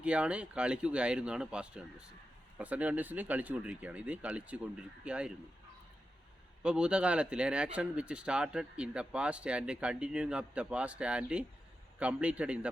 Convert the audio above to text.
കളിക്കുകയായിരുന്നാണ് past continuous. Present കണ്ടിന്യൂസിൽ കളിച്ചുകൊണ്ടിരിക്കുകയാണ്, ഇത് കളിച്ചു കൊണ്ടിരിക്കുകയായിരുന്നു. ഇപ്പോൾ ഭൂതകാലത്തിൽ an action which started in the past and continuing up the past and completed in the